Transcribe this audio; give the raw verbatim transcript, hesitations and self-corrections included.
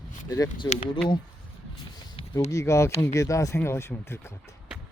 대략적으로 여기가 경계다 생각하시면 될 것 같아요.